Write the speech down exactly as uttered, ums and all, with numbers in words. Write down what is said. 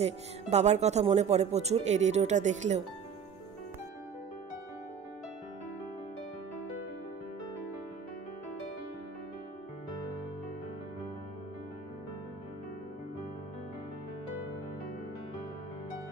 বাবার কথা মনে পড়ে প্রচুর এই রেডিওটা দেখলেও।